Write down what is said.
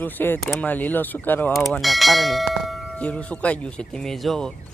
છે તેમાં લીલો સુકારો આવવાના કારણે જીરું સુકાઈ ગયું છે. તમે જોવો.